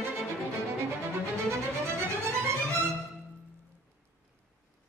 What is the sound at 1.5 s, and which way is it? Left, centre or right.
Music, right.